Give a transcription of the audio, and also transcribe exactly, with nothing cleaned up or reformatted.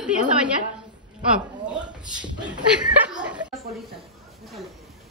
¿Te ibas a bañar? Oh.